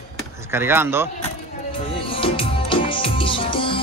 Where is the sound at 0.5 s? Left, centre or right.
Centre.